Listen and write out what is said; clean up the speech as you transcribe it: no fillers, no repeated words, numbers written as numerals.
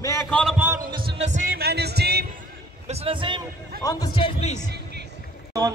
May I call upon Mr. Naseem and his team? Mr. Naseem, on the stage, please. On.